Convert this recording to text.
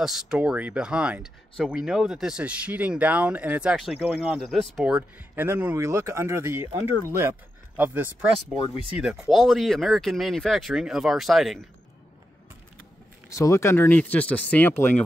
A story behind. So we know that this is sheeting down and it's actually going onto this board. And then when we look under the underlip of this press board, we see the quality American manufacturing of our siding. So look underneath just a sampling of